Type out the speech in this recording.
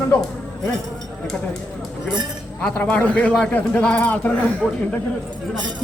ഉണ്ടോ? ഇരിക്കട്ടെ. എങ്കിലും ആ തറവാടും പേരുമായിട്ട് അതിന്റെതായ ആൾത്തരങ്ങളും പോറ്റി ഉണ്ടെങ്കിൽ ഇതിനകത്ത്.